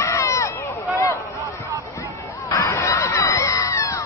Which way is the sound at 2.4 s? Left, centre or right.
Left.